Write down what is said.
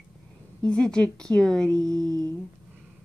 He's such a cutie.